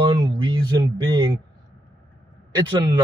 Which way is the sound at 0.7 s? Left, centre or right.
Centre.